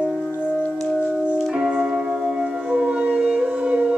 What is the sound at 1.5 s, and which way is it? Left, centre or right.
Music, centre.